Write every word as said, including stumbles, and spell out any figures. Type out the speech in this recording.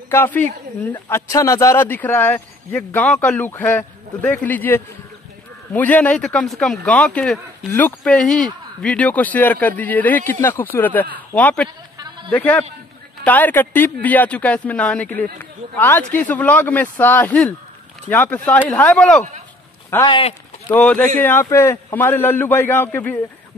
काफी अच्छा नज़ारा दिख रहा है। ये गांव का लुक है, तो देख लीजिए। मुझे नहीं तो कम से कम गांव के लुक पे ही वीडियो को शेयर कर दीजिए। देखिए कितना खूबसूरत है। वहाँ पे देखिए टायर का टिप भी आ चुका है इसमें नहाने के लिए। आज की इस व्लॉग में साहिल, यहाँ पे साहिल हाय बोलो, हाय। तो देखिए यहाँ पे हमारे लल्लू भाई गांव के भी।